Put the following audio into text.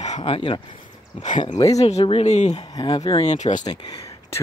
You know, lasers are really very interesting.